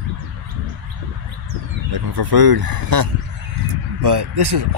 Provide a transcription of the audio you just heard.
Looking for food. But this is